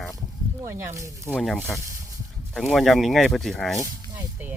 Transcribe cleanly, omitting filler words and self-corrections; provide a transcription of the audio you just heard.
งัวยำนี่ งัวยำคักถ้างัวยำนี่ง่ายเพิ่นสิหาย ง่ายแต